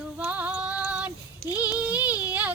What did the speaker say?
ഈ.